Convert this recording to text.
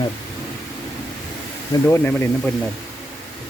โดนๆไหนมาเล่นน้ำเพิ่นครับ